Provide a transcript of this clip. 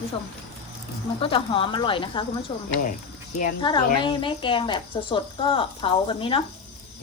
ผู้ชม มันก็จะหอมอร่อยนะคะคุณผู้ชม เออเคียน ถ้าเราไม่แกงแบบสดๆก็เผาแบบนี้เนาะ